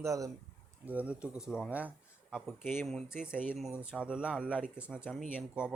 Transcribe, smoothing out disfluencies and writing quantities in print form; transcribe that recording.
அதை இது வந்து தூக்க சொல்லுவாங்க. அப்போ கே.ஏ. முன்சி, சையத் முகமது ஷாதுல்லா, அல்லாடி கிருஷ்ணசாமி, என். கோபால்.